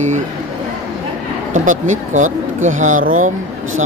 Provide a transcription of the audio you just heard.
Tempat mikot ke Haram.